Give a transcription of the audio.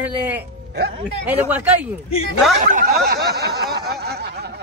El Huacayo.